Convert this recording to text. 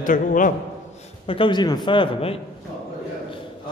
Dug it all up. It goes even further, mate.